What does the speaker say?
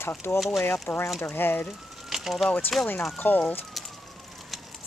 Tucked all the way up around her head, although it's really not cold.